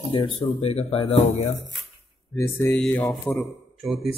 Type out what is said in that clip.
150 रुपये का फ़ायदा हो गया। वैसे ये ऑफ़र 34।